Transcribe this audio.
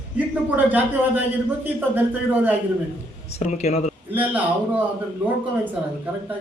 ಈತನು ಕೂಡ ಜಾತಿವಾದ ಆಗಿರ್ಬೇಕು, ಈತ ದಲಿತ ವಿರೋಧಿ ಆಗಿರ್ಬೇಕು. ಸರ್, ಏನಾದರೂ ಇಲ್ಲ ಇಲ್ಲ, ಅವರು ಅದನ್ನ ನೋಡ್ಕೋಬೇಕು ಸರ್, ಅದು ಕರೆಕ್ಟಾಗಿ.